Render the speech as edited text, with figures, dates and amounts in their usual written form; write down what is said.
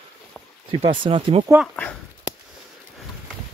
Si passa un attimo qua.